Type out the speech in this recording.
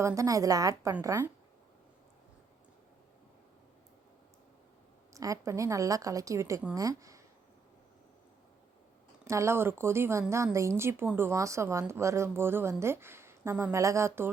வந்து நான் இதில் ஆட் பண்ணுறேன். ஆட் பண்ணி நல்லா கலக்கி விட்டுக்குங்க. நல்லா ஒரு கொதி வந்து அந்த இஞ்சி பூண்டு வாசம் வரும்போது வந்து நம்ம மிளகாத்தூள்.